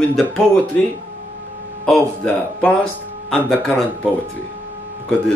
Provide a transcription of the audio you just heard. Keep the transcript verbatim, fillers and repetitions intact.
The poetry of the past and the current poetry, because.